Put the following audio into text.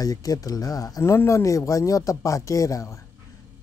ယကဲတလၢ အနီၢ်နီၢ်န့ၣ် ပှၤကညီတပာ်ကဲတၢ်ဘၣ်.